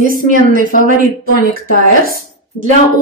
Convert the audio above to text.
Несменный фаворит тоник Thayers. Для